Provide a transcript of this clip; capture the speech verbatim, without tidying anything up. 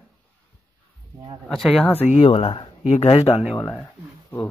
अच्छा, यहाँ से ये वाला, ये गैस डालने वाला है। ओ।